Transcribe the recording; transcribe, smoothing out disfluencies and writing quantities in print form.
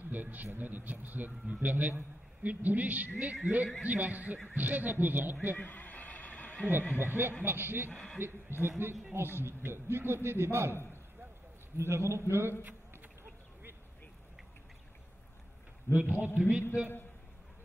Shannon et Charlson du Vernet. Une pouliche née le 10 mars, très imposante. On va pouvoir faire marcher et trotter ensuite. Du côté des mâles, nous avons donc le 38.